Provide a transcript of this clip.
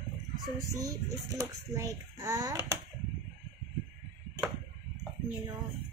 So see, it looks like a, you know.